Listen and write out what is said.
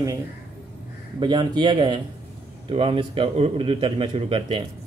में बयान किया गया है, तो हम इसका उर्दू तर्जमा शुरू करते हैं।